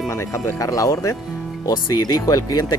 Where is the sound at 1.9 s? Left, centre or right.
Left.